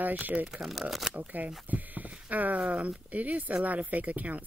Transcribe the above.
I should come up, okay? It is a lot of fake accounts.